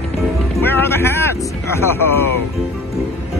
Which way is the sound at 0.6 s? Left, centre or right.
Centre.